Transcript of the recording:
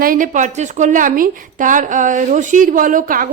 অনলাইনে পারচেস করলে আমি তার রসিদ বলো, কাগজ।